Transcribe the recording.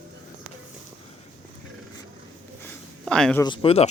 А, я вже розповідав.